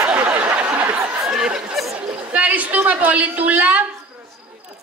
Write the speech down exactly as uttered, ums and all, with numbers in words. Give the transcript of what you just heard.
Ευχαριστούμε πολύ, Τούλα.